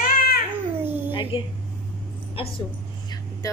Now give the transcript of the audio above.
ଆଜ୍ଞା ଆସୁ। ତ।